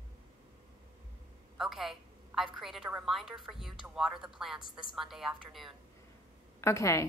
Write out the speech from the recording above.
Okay, I've created a reminder for you to water the plants this Monday afternoon. Okay.